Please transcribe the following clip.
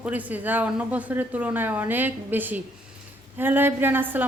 করেছে, যা অন্য বছরের তুলনায় অনেক বেশি। হ্যালো এভরিওয়ান, আসসালামু।